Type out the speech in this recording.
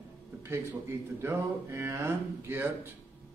The pigs will eat the dough and get